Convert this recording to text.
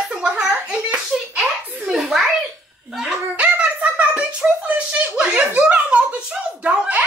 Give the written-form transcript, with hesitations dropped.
With her, and then she asked me, right? Yeah. Everybody talk about be truthful and shit. Well, if you don't want the truth, don't